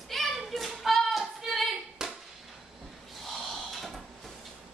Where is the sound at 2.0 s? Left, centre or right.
Centre.